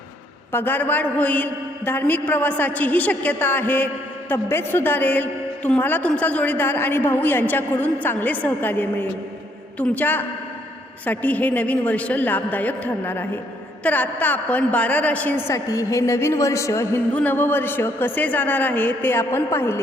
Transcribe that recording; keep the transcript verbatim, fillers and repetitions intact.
पगारवाढ होईल. धार्मिक प्रवासाचीही शक्यता आहे. तब्येत सुधारेल. तुम्हाला तुमचा जोडीदार आणि भाऊ यांच्याकडून चांगले सहकार्य मिळेल. तुमच्यासाठी हे नवीन वर्ष लाभदायक ठरणार आहे. तर आत्ता आपण बारा राशींसाठी हे नवीन वर्ष, हिंदू नववर्ष कसे जाणार आहे ते आपण पाहिले.